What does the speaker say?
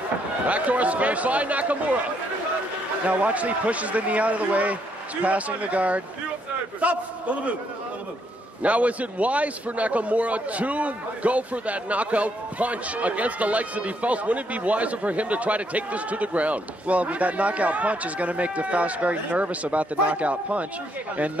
Backdoor escape by Nakamura. Now watch, he pushes the knee out of the way. He's passing the guard. Stop! Don't move. Don't move. Now, is it wise for Nakamura to go for that knockout punch against the likes of Defaus? Wouldn't it be wiser for him to try to take this to the ground? Well, that knockout punch is going to make Defaus very nervous about the knockout punch. And